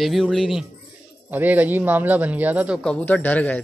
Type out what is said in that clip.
ये भी उड़ रही थी। अब एक अजीब मामला बन गया था, तो कबूतर डर गए।